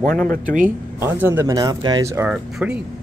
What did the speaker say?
War number 3, odds on the Manaph, guys, are pretty